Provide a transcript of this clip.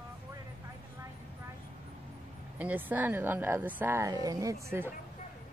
And the sun is on the other side, and it's